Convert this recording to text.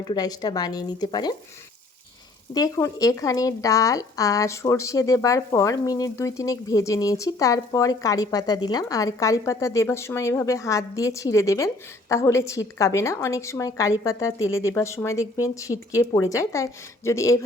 রাইসটা বানিয়ে নিতে পারেন। দেখুন, এখানে ডাল আর সর্ষে দেবার পর মিনিট 2-3 ভেজে নিয়েছি। তারপর কারি পাতা দিলাম। আর কারি পাতা দেবার সময় এভাবে হাত দিয়ে ছিঁড়ে দেবেন, তাহলে ছিটকাবে না। অনেক সময় কারি পাতা তেলে দেবার সময় দেখবেন ছিটকে পড়ে যায়, তাই যদি এভাবে